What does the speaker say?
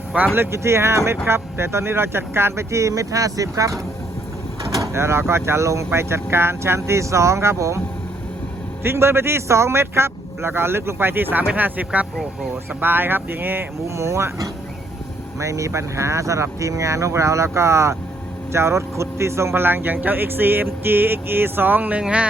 ความลึกอยู่ที่ 5 เมตรครับ แต่ตอนนี้เราจัดการไปที่เมตร50ครับ แล้วเราก็จะลงไปจัดการชั้นที่ 2 ครับผม ทิ้งเบิร์นไปที่ 2 เมตรครับ แล้วก็ลึกลงไปที่3เมตร50ครับ โอ้โห สบายครับอย่างงี้หมูหมูอะไม่มีปัญหาสำหรับทีมงานของเราแล้วก็เจ้ารถขุดที่ทรงพลังอย่างเจ้า XCMG XE 215